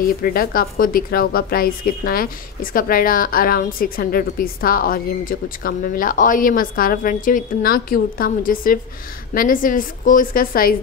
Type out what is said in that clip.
ये प्रोडक्ट आपको दिख रहा होगा प्राइस कितना है, इसका price around 600 rupees था और ये मुझे कुछ कम में मिला। और ये मस्कारा फ्रेंड्स इतना क्यूट था, मैंने सिर्फ इसका साइज़।